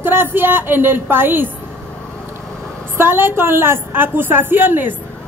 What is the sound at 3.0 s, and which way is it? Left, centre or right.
A man's voice, right.